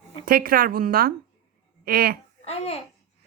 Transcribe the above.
Tekrar bundan. E. Anne.